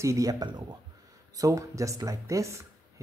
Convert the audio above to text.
See the Apple logo. So just like this.